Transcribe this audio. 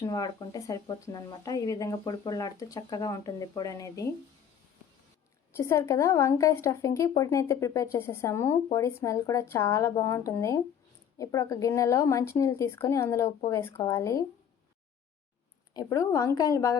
వాడుకుంటే సరిపోతుంది అనమాట. ఈ విధంగా పొడి పొడిలాడుతూ చక్కగా ఉంటుంది పొడి అనేది. చూసారు కదా, వంకాయ స్టఫింగ్కి పొడిని అయితే ప్రిపేర్ చేసేసాము. పొడి స్మెల్ కూడా చాలా బాగుంటుంది. ఇప్పుడు ఒక గిన్నెలో మంచినీళ్ళు తీసుకొని అందులో ఉప్పు వేసుకోవాలి. ఇప్పుడు వంకాయలు బాగా